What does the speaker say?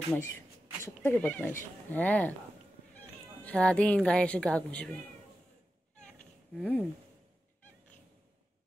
বদমাইশ, সব থেকে বদমাইশ। হ্যাঁ, সারাদিন গায়ে এসে গা ঘষবে। হুম।